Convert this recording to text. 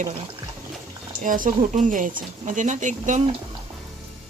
बघा, हे असं घोटून घ्यायचं, म्हणजे ना ते एकदम.